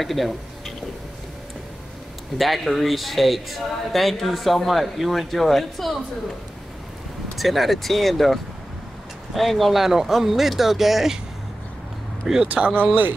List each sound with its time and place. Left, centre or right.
0.0 s speech: centre
2.3 s speech: centre
7.3 s speech: centre
12.2 s speech: centre
12.7 s speech: right